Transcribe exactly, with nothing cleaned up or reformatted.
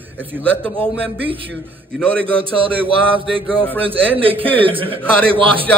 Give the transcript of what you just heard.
If you let them old men beat you, you know they're gonna tell their wives, their girlfriends, and their kids how they wash y'all.